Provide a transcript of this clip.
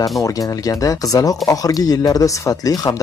O'rganilganda, qizaloq oxirgi yillarda sifatli hamda.